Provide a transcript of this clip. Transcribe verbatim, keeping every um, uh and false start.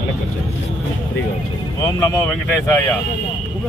ఓం నమో వెంకటేశాయ.